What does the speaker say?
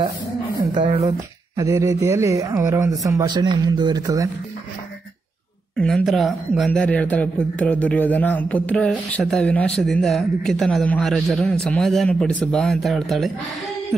ಅಂತ ಹೇಳೋದು. ಅದೇ ರೀತಿಯಲ್ಲಿ ಅವರ ಒಂದು ಸಂಭಾಷಣೆ ಮುಂದುವರಿತದೆ. ನಂತರ ಗಾಂಧಾರಿ ಹೇಳ್ತಾಳೆ, ಪುತ್ರ ದುರ್ಯೋಧನ, ಪುತ್ರ ಶತ ವಿನಾಶದಿಂದ ದುಃಖಿತನಾದ ಮಹಾರಾಜರನ್ನು ಸಮಾಧಾನಪಡಿಸು ಬಾ ಅಂತ ಹೇಳ್ತಾಳೆ.